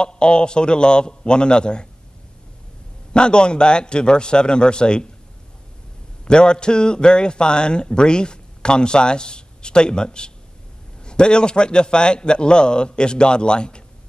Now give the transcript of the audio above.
Also to love one another. Now going back to verse 7 and verse 8, there are two very fine, brief, concise statements that illustrate the fact that love is godlike.